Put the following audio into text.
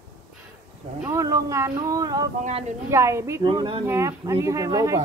นู่นโรงงานนู่นเอา โรงงานอยู่นู่น ใหญ่ big นู่น have อันนี้ให้ไว้ให้